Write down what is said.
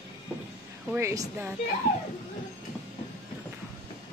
Where is that?